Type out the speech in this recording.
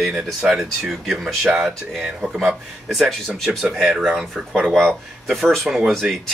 And I decided to give them a shot and hook them up. It's actually some chips I've had around for quite a while. The first one was a